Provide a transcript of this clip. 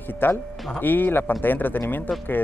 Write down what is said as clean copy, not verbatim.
Digital. Ajá. Y la pantalla de entretenimiento que